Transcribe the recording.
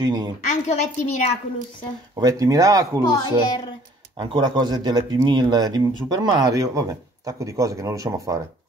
Anche Ovetti Miraculous. Ovetti Miraculous. Spoiler. Ancora cose dell'Happy Meal di Super Mario. Vabbè, un sacco di cose che non riusciamo a fare.